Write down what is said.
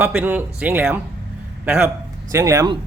ก็เป็นเสียงแหลม นะครับ เสียงแหลม